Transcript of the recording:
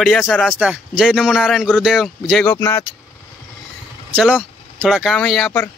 बढ़िया सा रास्ता। जय नमो नारायण गुरुदेव, जय गोपनाथ। चलो थोड़ा काम है यहाँ पर,